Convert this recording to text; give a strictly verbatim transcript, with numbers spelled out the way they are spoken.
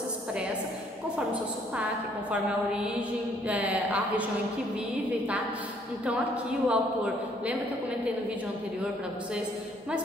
Se expressa conforme o seu sotaque, conforme a origem, é, a região em que vive, tá? Então aqui o autor, lembra que eu comentei no vídeo anterior para vocês, mas